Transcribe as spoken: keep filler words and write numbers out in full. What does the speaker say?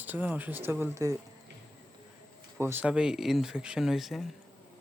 অসুস্থ বলতে প্রস্রাবে ইনফেকশন হয়েছে।